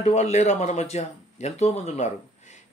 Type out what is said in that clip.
వాళ్ళు లేరా మన మధ్య? ఎంతోమంది ఉన్నారు.